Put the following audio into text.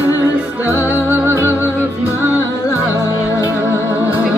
Of my life.